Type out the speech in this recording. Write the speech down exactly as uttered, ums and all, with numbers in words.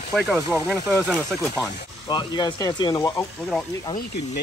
Pleco as well. We're gonna throw those in the cichlid pond. Well, you guys can't see in the water. Oh, look at all, I think you can.